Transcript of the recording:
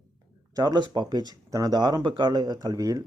Charles Babbage தனது ஆரம்ப கால கல்வியில்.